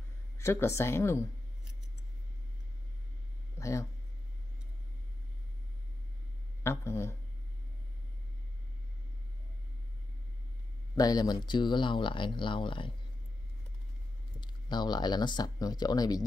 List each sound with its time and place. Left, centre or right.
0.4 s speech: centre
3.5 s a sound: centre
6.6 s speech: centre
11.0 s speech: centre
14.4 s speech: centre